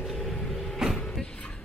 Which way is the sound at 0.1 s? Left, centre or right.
Centre.